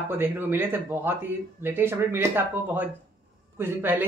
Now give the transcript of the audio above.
आपको देखने को मिले थे, बहुत ही लेटेस्ट अपडेट मिले थे आपको बहुत कुछ दिन पहले।